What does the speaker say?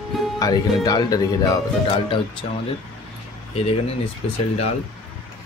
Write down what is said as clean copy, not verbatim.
আর এখানে ডালটা রেখে দেওয়া হবে। তো ডালটা হচ্ছে আমাদের, এই দেখে নিন স্পেশাল ডাল।